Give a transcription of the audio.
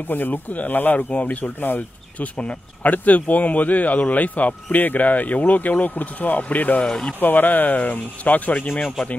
கொஞ்சம் லுக்கு நல்லா இருக்கும் அப்படின்னு சொல்லிட்டு நான் அது சூஸ் பண்ணேன். அடுத்து போகும்போது அதோட லைஃப் அப்படியே எவ்வளோக்கு எவ்வளோ கொடுத்துச்சோ அப்படியே இப்போ வர ஸ்டாக்ஸ் வரைக்குமே பார்த்தீங்கன்னா.